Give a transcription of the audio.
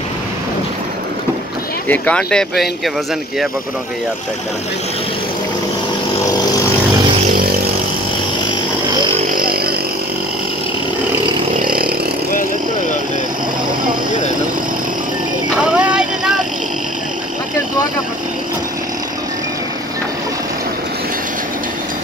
ये कांटे पे इनके वज़न किया है बकरों के, ये आप चेक करें।